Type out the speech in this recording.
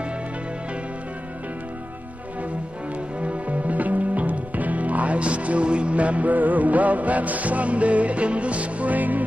I still remember well that Sunday in the spring.